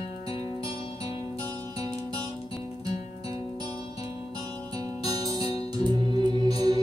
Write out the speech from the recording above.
(no speech)